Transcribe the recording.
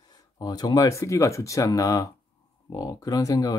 정말 쓰기가 좋지 않나 뭐 그런 생각을.